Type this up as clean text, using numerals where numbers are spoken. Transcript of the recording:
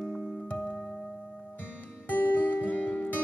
(no speech)